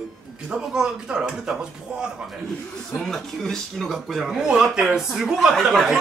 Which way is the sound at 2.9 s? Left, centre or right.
Centre.